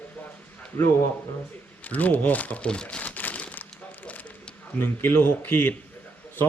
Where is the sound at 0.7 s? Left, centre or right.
Left.